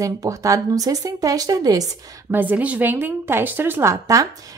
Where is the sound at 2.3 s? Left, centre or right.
Right.